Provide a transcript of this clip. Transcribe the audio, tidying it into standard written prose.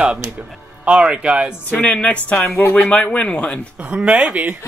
Job, Miku. All right, guys. Tune in next time where we might win one. Maybe.